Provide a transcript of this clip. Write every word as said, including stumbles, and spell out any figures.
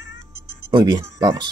Muy bien, vamos.